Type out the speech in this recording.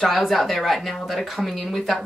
Styles out there right now that are coming in with that